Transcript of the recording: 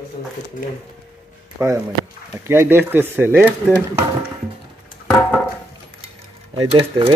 Eso es lo que tenemos. Vaya, mayor. Aquí hay de este celeste. Hay de este